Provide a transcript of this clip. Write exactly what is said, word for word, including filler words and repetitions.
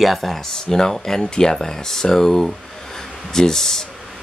F S, you know, N T F S. So just.